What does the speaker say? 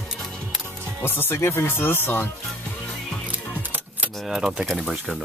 What's the significance of this song? I don't think anybody's gonna know.